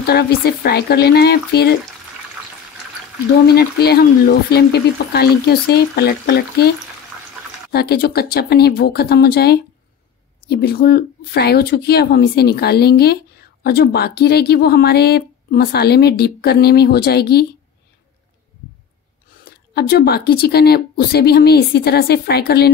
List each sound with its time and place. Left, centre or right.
0.0 s speech: left
3.4 s speech: left
7.7 s speech: left
19.7 s speech: left